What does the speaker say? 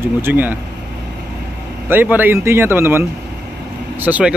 Ujung-ujungnya. Tapi pada intinya teman-teman, sesuai.